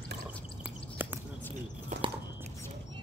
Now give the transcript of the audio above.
That's good.